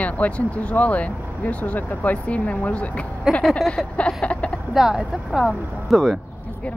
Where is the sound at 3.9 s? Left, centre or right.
Centre.